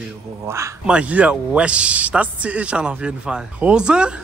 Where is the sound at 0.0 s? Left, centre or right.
Centre.